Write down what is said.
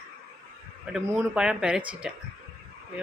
But 3 பழம் பறிச்சிட்டேன்.